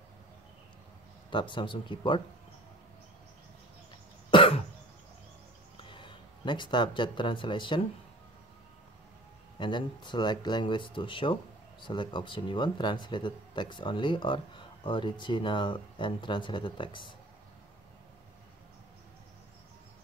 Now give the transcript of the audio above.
Tap Samsung Keyboard. Next, tap chat translation and then select language to show. Select option you want, translated text only or original and translated text.